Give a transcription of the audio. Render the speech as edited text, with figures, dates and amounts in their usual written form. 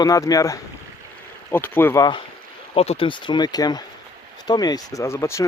Nadmiar odpływa oto tym strumykiem w to miejsce. Zobaczymy.